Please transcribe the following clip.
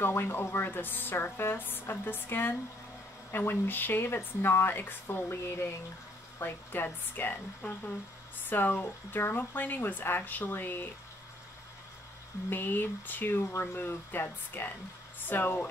Going over the surface of the skin, and when you shave, it's not exfoliating like dead skin. Mm-hmm. So dermaplaning was actually made to remove dead skin. So